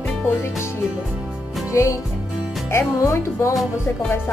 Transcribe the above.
Positiva. Gente, é muito bom você conversar.